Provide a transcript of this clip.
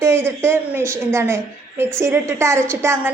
ചെയ്തിട്ട് എന്താണ് മിക്സിയിലിട്ടിട്ട് അരച്ചിട്ട് അങ്ങനെ.